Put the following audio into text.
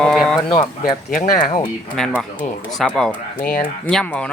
แบบบ้านนอกแบบเถียงนาเฮา แม่นบ่ สับเอา แม่น ย่ำเอาเนาะ